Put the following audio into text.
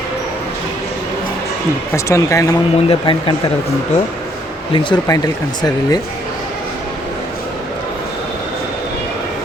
First ಒಂದು ಕಾಯಿ ನಮಗೆ ಮುಂದೆ ಪಾಯಿಂಟ್ ಕಾಣ್ತಾ ಇರೋದು ಬಂದ್ಬಿಟ್ಟು ಲಿಂಗಸೂರು ಪಾಯಿಂಟಲ್ಲಿ ಕಾಣಿಸ್ತಾ ಇದೆ ಇಲ್ಲಿ.